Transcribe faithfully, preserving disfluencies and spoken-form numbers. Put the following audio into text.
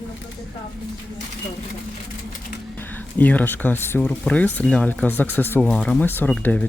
Іграшка сюрприз, лялька з аксесуарами сорок дев'ять.